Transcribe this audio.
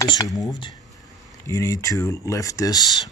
This removed, you need to lift this.